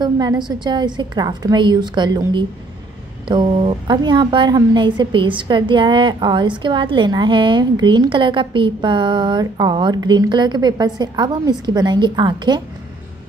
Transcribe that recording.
तो मैंने सोचा इसे क्राफ्ट में यूज़ कर लूँगी। तो अब यहाँ पर हमने इसे पेस्ट कर दिया है और इसके बाद लेना है ग्रीन कलर का पेपर और ग्रीन कलर के पेपर से अब हम इसकी बनाएंगे आँखें।